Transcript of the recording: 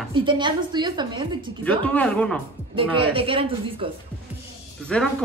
¿Y tenías los tuyos también de chiquito? Yo tuve alguno. ¿De qué eran tus discos? Pues eran